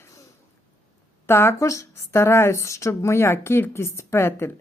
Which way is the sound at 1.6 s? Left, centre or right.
Left.